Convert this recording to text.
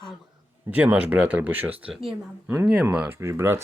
Gdzie masz brat albo siostrę? Nie mam. No nie masz, byś brat.